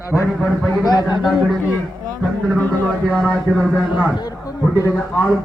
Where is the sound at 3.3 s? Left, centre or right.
Centre.